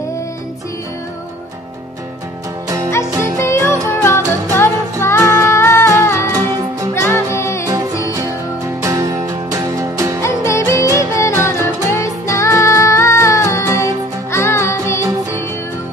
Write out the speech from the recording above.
Into you. I should be over all the butterflies, but I'm into you. And baby, even on our worst nights, I'm into you.